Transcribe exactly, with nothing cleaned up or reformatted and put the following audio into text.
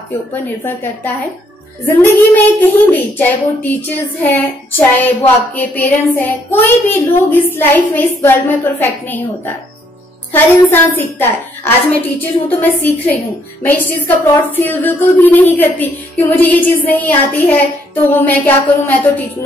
आपके ऊपर निर्भर करता है। जिंदगी में कहीं भी, चाहे वो टीचर्स हैं, चाहे वो आपके पेरेंट्स हैं, कोई भी लोग इस लाइफ में, इस वर्ल्ड में परफेक्ट नहीं होता। हर इंसान सीखता है। आज मैं टीचर हूँ तो मैं सीख रही हूँ, मैं इस चीज का प्राउड फील बिल्कुल भी नहीं करती कि मुझे ये चीज नहीं आती है तो मैं क्या करूँ, मैं तो।